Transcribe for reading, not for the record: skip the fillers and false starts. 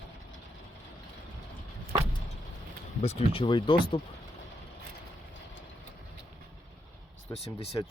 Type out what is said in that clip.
Безключовий доступ. 170.